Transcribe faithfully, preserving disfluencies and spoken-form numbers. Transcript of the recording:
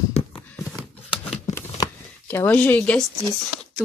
Okay, I will show you guys this two.